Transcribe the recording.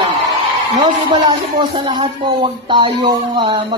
No, so balasi po sa lahat po, huwag tayong